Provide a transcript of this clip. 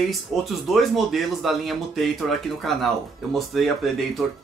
Outros dois modelos da linha Mutator aqui no canal. Eu mostrei a Predator